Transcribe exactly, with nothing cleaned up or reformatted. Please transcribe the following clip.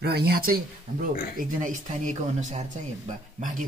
र यहाँ चाहिँ हाम्रो एकजना स्थानीयको अनुसार चाहिँ माघे।